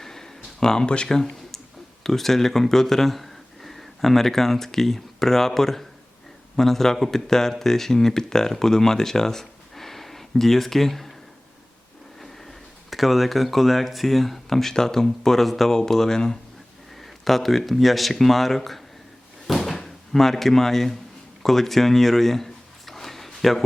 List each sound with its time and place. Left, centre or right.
0.0 s a sound: centre
0.9 s speech: left
1.1 s a sound: centre
2.0 s speech: centre
12.2 s speech: centre
17.0 s speech: centre
19.5 s door: centre
21.4 s speech: centre
22.9 s a sound: centre